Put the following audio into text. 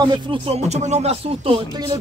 Me frustro, mucho menos me asusto. Estoy en el